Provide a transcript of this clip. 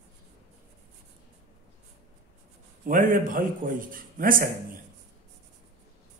وهي ب high quality مثلا يعني.